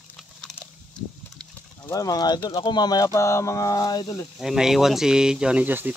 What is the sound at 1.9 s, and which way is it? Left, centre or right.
Speech, centre.